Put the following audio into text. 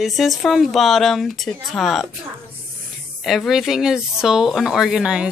This is from bottom to top. Everything is so unorganized.